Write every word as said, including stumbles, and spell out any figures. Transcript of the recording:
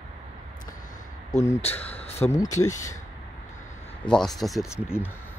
Und vermutlich war es das jetzt mit ihm.